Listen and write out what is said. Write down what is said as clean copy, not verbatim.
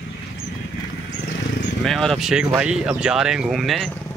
मैं और अभिषेक भाई अब जा रहे हैं घूमने।